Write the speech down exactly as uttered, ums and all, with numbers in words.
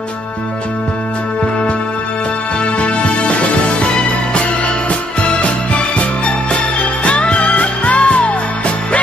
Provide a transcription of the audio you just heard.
(no speech)